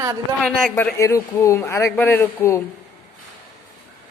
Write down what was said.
না দিলে হয় না, একবার এরকম আরেকবার এরকম।